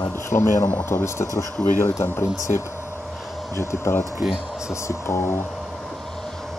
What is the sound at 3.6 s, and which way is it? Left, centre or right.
Speech, left.